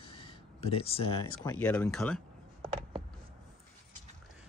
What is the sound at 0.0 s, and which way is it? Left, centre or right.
Speech, centre.